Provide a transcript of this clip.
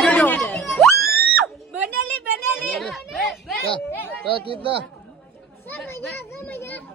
Beneli, Beneli.